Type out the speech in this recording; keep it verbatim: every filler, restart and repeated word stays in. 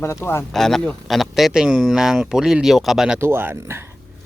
Cabanatuan. Anak, anak teteng ng Polillo, Cabanatuan.